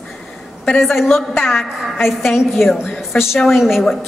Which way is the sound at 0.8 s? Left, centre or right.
Centre.